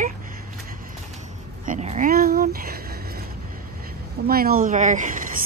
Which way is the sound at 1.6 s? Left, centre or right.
Centre.